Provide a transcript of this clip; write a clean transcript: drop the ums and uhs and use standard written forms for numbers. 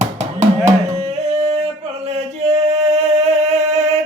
પણ લેજે.